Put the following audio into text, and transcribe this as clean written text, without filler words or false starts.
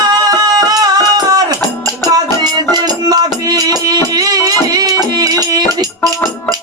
Gazi Zindapir.